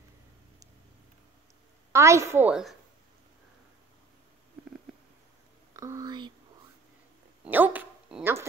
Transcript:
I4. I4. Nope, nothing.